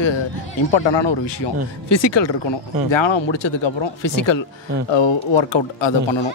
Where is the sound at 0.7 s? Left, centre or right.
Left.